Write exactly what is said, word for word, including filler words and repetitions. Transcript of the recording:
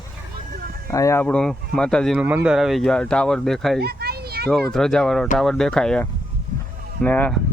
અહીંયા આપણું માતાજીનું મંદિર આવી ગયું. આ ટાવર દેખાય, જો ધ્વજાવાળો ટાવર દેખાય ને.